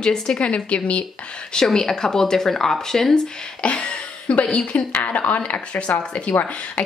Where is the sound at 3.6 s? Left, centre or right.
Left.